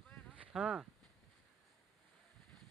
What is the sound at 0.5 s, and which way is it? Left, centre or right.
Speech, centre.